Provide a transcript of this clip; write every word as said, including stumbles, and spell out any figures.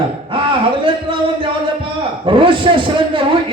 ಹಾ, ಹದಿನೆಂಟರ ಒಂದ್ ಯಾವ್ದಪ್ಪ? ಋಷ್ಯ ಶೃಂಗವು.